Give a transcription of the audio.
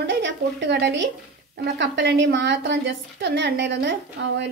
ഞാൻ പൊട്ടുകടലി നമ്മളെ കപ്പലണ്ടി മാത്രം ജസ്റ്റ് ഒന്ന് എണ്ണയിലൊന്ന് ആ ഓയിൽ.